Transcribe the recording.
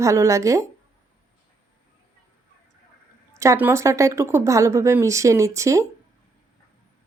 ভালো লাগে। চাট মশলাটা একটু খুব ভালোভাবে মিশিয়ে নিচ্ছি।